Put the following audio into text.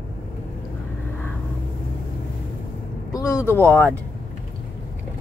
Blew the wad.